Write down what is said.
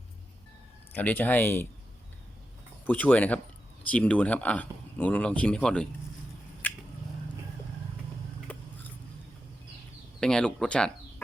ครับเดี๋ยวจะให้ ผู้ช่วยนะครับ ชิมดูนะครับอ่ะหนูลองชิมให้พ่อดู เป็นไงลูกรสชาติ